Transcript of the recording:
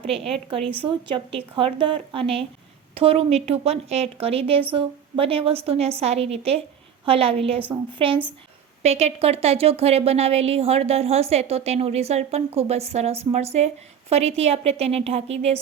આપણે એડ કરીશું ચપટી હળદર અને થોડું મીઠું પણ એડ કરી દઈશું. બંને વસ્તુને સારી રીતે હલાવી લેશું. ફ્રેન્ડ્સ, પેકેટ કરતાં જો ઘરે બનાવેલી હળદર હશે તો તેનું રિઝલ્ટ પણ ખૂબ જ સરસ મળશે. ફરીથી આપણે તેને ઢાંકી દઈશું.